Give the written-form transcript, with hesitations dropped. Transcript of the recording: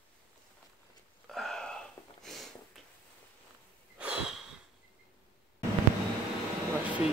My feet.